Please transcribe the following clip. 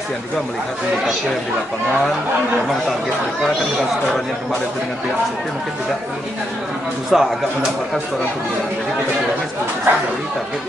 Yang juga melihat Dukcapil yang di lapangan, memang target mereka kan dengan setoran yang kemarin dengan pihak CT mungkin tidak susah agak mendapatkan setoran per bulan. Jadi kita kurangi 10% dari target.